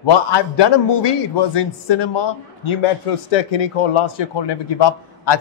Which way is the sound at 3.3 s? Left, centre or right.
Left.